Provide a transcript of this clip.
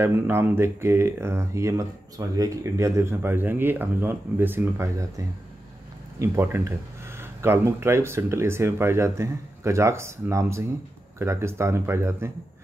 नाम देख के ये मत समझ गए कि इंडिया देश में पाए जाएंगे, ये अमेज़न बेसिन में पाए जाते हैं, इंपॉर्टेंट है। Kalmuk tribe central Asia में पाए जाते हैं। कजाक्स नाम से ही कजाकिस्तान में पाए जाते हैं।